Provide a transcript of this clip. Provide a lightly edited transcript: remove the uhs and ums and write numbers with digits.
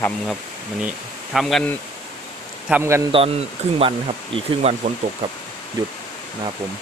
ทำครับวันนี้ทำกันตอนครึ่งวันครับ อีกครึ่งวันฝนตกครับ หยุดนะครับผม